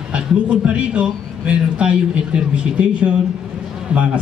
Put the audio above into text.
At bukod pa rito, meron tayong intervisitation, mga